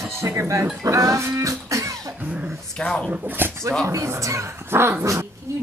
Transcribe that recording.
Sugar bug. Scout. Look at these. Can you